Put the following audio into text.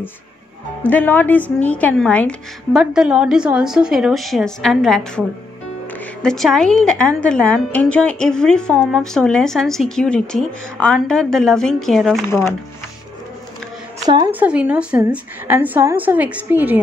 The Lord is meek and mild, but the Lord is also ferocious and wrathful. The child and the lamb enjoy every form of solace and security under the loving care of God. Songs of innocence and songs of experience.